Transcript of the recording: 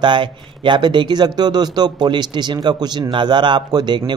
है। यहाँ पे देख ही सकते हो दोस्तों, पुलिस स्टेशन का कुछ नज़ारा आपको देखने।